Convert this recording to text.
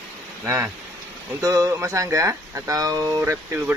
Nah, untuk Mas Angga atau Reptile World.